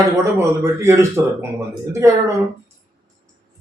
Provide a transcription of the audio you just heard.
కూడా మొదలుపెట్టి ఏడుస్తారు కొంతమంది. ఎందుకు ఏడవడం?